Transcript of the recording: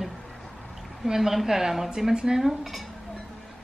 כל מיני דברים כאלה המרצים אצלנו.